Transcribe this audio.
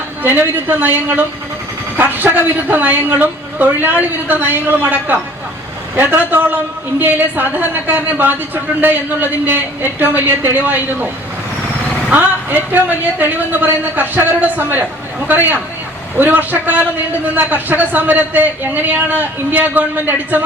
ജനവിരുദ്ധ നയങ്ങളും കർഷക വിരുദ്ധ നയങ്ങളും തൊഴിലാളി വിരുദ്ധ നയങ്ങളും അടക്കം എത്രത്തോളം ഇന്ത്യയിലെ സാധാരണക്കാരനെ ബാധിച്ചിട്ടുണ്ട് എന്നുള്ളതിന്റെ ഏറ്റവും വലിയ തെളിവായിരുന്നു. ആ ഏറ്റവും വലിയ തെളിവെന്ന് പറയുന്ന കർഷകരുടെ സമരം. നമുക്കറിയാം, ഒരു വർഷക്കാലം നീണ്ടുനിന്ന കർഷക സമരത്തെ എങ്ങനെയാണ് ഇന്ത്യ ഗവൺമെന്റ്.